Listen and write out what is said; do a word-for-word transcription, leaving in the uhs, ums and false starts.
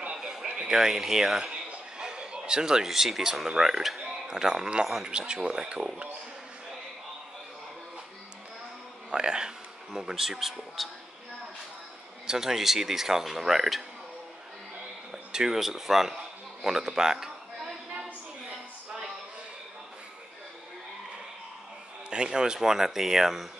Going in here, sometimes you see these on the road. I don't, I'm not a hundred percent sure what they're called. Oh yeah, Morgan Supersport. Sometimes you see these cars on the road. Like two wheels at the front, one at the back. I've never seen this, like... I think there was one at the um,